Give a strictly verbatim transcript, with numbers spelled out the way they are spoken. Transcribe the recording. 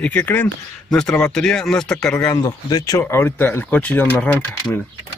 ¿Y qué creen? Nuestra batería no está cargando. De hecho, ahorita el coche ya no arranca, miren.